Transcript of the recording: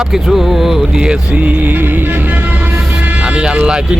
কিছু দিয়েছি। আমি আল্লাহ কি।